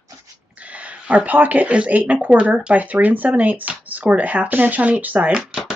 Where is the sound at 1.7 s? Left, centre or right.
Right.